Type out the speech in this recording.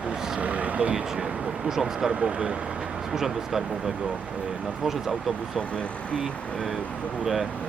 Bus dojedzie pod Urząd Skarbowy, z Urzędu Skarbowego na dworzec autobusowy i w górę.